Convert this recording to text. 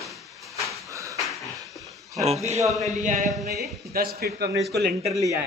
छत भी जो हमने लिया है अपने 10 फीट पे हमने इसको लेंटर लिया है।